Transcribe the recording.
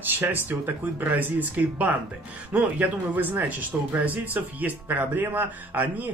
Частью вот такой бразильской банды. Но я думаю, вы знаете, что у бразильцев есть проблема. Они